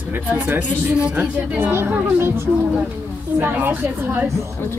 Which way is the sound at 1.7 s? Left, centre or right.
Right.